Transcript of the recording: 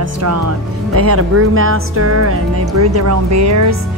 Restaurant. They had a brewmaster and they brewed their own beers.